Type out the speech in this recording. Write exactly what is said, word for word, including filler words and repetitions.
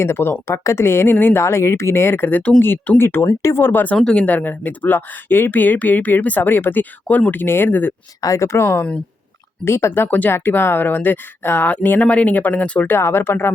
இந்த போதும். பக்கத்துலேயே நின்று இந்த ஆளை எழுப்பிக்கினே இருக்கிறது. தூங்கி தூங்கி twenty four பார் செவன் தூங்கியிருந்தாருங்க நேற்று ஃபுல்லாக. எழுப்பி எழுப்பி எழுப்பி எழுப்பி சபரியை பற்றி கோல் முட்டிக்கினே இருந்தது. அதுக்கப்புறம் தீபக் தான் கொஞ்சம் ஆக்டிவாக அவரை வந்து நீ என்ன மாதிரி நீங்கள் பண்ணுங்கன்னு சொல்லிட்டு அவர் பண்ணுற.